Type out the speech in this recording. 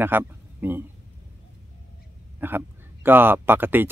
นะครับนี่ นะครับก็ปกติ